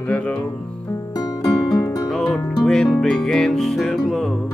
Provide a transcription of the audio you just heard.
The north wind begins to blow.